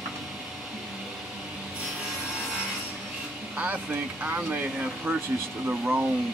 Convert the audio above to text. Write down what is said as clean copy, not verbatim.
I think I may have purchased the wrong